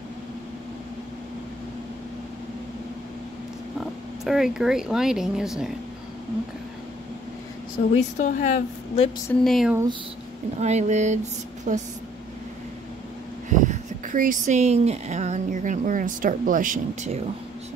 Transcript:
Not very great lighting, is it? Okay. So we still have lips and nails and eyelids, plus the creasing, and we're gonna start blushing too.